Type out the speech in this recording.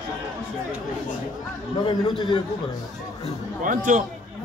9 minuti di recupero. Quanto?